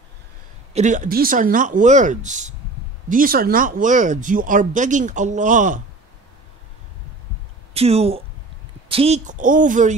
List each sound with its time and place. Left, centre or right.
0.7 s speech: right
7.7 s speech: centre